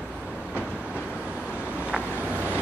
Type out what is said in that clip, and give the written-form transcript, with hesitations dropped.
(no speech)